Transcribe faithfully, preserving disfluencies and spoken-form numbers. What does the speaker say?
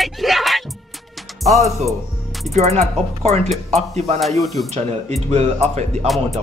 Also, if you are not up currently active on a YouTube channel, it will affect the amount of